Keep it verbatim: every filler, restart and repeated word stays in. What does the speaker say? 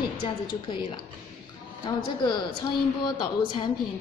这样子就可以了。然后这个超音波导入产品。